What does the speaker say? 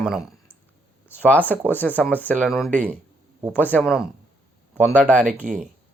మనం శ్వాసకోశ సమస్యల నుండి ఉపశమనం పొందడానికి.